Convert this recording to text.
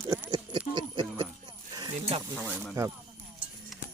เน้นกลับ ครับ